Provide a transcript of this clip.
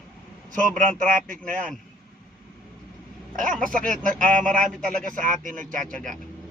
Sobrang traffic na yan. Kaya masakit, marami talaga sa atin nagtsatsaga.